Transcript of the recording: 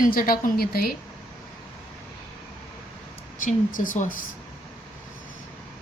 चिंच टाकून घेत आहे, चिंच सॉस.